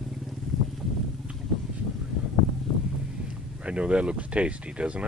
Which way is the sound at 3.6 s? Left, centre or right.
Right.